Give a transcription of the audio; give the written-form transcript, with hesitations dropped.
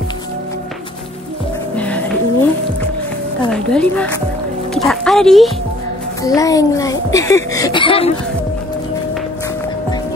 Nah, hari ini tanggal 25 kita ada di Laeng-Laeng.